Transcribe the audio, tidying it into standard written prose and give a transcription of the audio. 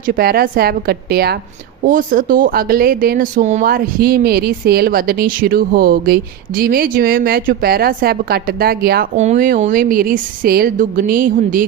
چپہرا صاحب کٹیا، اس توں اگلے دن سوموار ہی میری سیل ودھنی شروع ہو گئی۔ جیویں جیویں میں چپہرا صاحب کٹدا گیا، اوویں اوویں میری سیل دگنی ہوندی۔